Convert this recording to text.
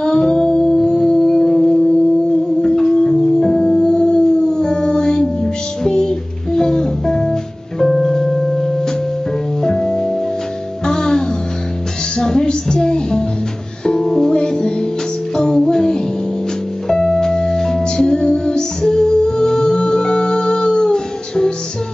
Oh, when you speak love, our summer's day withers away. Too soon, too soon.